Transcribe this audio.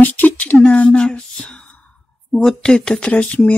Вместительная она. Вот этот размер.